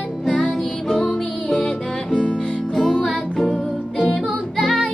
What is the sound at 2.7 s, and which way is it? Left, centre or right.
Music, left.